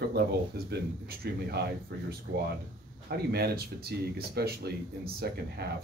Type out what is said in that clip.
Effort level has been extremely high for your squad. How do you manage fatigue, especially in second half?